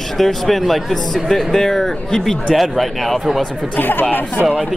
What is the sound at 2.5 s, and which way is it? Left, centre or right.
Speech, centre.